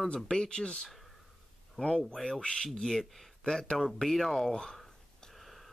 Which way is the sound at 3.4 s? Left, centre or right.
Centre.